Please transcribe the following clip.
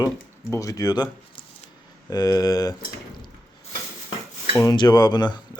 Bu videoda onun cevabını.